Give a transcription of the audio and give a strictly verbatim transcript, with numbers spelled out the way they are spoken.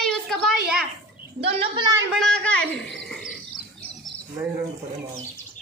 उसका भाई है, दोनों प्लान बना कर। नहीं रंग पड़े माम।